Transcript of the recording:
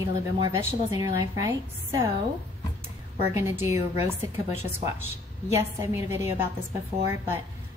A little bit more vegetables in your life, right? So we're gonna do roasted kabocha squash. Yes, I've made a video about this before, but